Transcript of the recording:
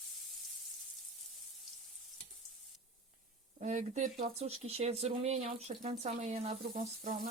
Gdy placuszki się zrumienią, przekręcamy je na drugą stronę.